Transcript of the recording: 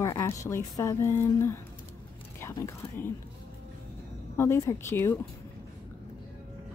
Ashley 7, Calvin Klein. Oh, these are cute.